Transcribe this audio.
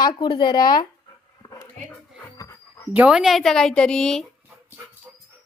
लाकूड जरा घेऊन यायचा काहीतरी.